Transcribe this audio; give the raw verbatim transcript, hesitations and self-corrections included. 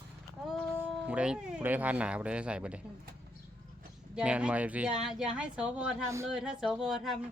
โอ้ ผู้ใดผู้ใดผ่านหนาผู้ใดใส่บ่ได้ อย่า แม่นบ่ เอฟ ซี อย่าอย่าให้สวทำเลย ถ้าสวทำ